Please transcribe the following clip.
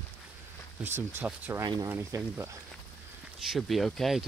There's some tough terrain or anything, but it should be okay.